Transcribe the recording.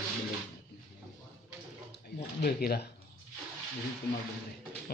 Ƀu kơ dah.